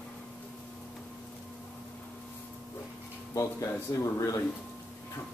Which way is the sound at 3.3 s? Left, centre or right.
Left.